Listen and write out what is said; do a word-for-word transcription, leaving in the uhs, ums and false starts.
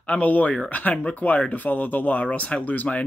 I'm a lawyer. I'm required to follow the law or else I lose my